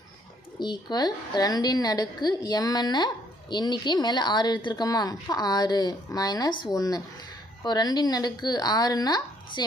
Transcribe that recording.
Equal ரெண்டின் அடுக்கு M என்ன எண்ணிக்கை? மேலே ஆறு எடுத்துருக்கோமா? இப்போ ஆறு மைனஸ் ஒன்று. இப்போ ரெண்டின் அடுக்கு ஆறுனா சேம்.